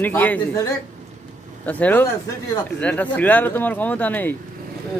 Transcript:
কি হয়েছে? তা ছেড়ো, এটা ছিঁড়ারও তোমার ক্ষমতা নেই।